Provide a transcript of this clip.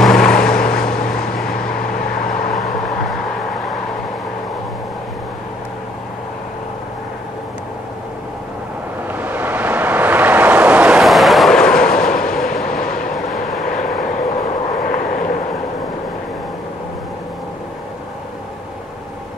(no speech)